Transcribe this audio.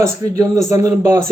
Kask videomda sanırım bahsettim.